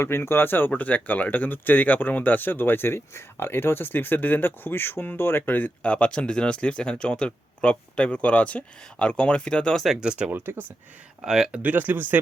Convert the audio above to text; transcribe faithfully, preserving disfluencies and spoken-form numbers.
Print করা আছে, আর উপরটা হচ্ছে এক কালার। এটা কিন্তু চেরি কাপড়ের মধ্যে আছে, দুবাই চেরি। আর এটা হচ্ছে স্লিভসের ডিজাইনটা খুবই সুন্দর একটা পাচ্ছেন ডিজাইনার স্লিভস। এখানে চমৎকার ক্রপ টাইপের করা আছে, আর কোমরে ফিতা দেওয়া আছে, অ্যাডজাস্টেবল, ঠিক আছে। দুইটা স্লিভস।